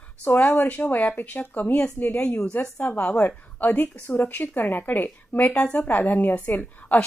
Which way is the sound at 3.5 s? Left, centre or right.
Left.